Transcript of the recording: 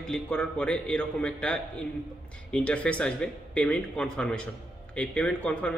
Click করার পরে এরকম একটা ইন্টারফেস আসবে, পেমেন্ট কনফার্মেশন। এই পেমেন্ট।